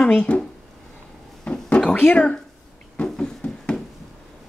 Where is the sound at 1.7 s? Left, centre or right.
Centre.